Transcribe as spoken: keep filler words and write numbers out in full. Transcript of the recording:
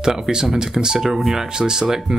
That'll be something to consider when you're actually selecting.